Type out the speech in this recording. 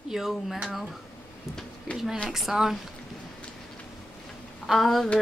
Yo, Mel. Here's my next song. Oliver.